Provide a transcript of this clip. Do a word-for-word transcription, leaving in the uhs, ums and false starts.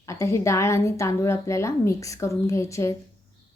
आता ही डाळ आणि तांदूळ आपल्याला मिक्स करून घ्यायचे आहेत.